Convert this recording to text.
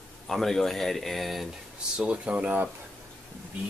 I'm going to go ahead and silicone up the